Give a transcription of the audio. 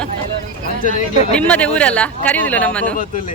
ನಿಮ್ಮದೇ ಊರಲ್ಲ, ಕರೆಯುವುದಿಲ್ಲ ನಮ್ಮನ್ನು.